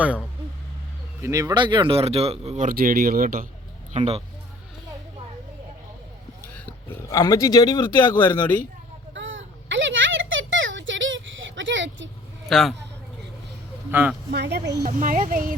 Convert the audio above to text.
പോയോ? പിന്നെ ഇവിടെയൊക്കെ ഉണ്ട് കുറച്ച് കുറച്ച് ചെടികൾ കേട്ടോ. കണ്ടോ? അമ്മച്ചി ചെടി വൃത്തിയാക്കുമായിരുന്നോടി? അല്ല, ഞാൻ എടുത്തിട്ട് ചെടി മറ്റേ ആ ആ. മഴ പെയ്യുന്ന.